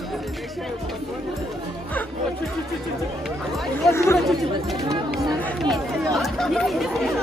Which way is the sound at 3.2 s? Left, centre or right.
Centre.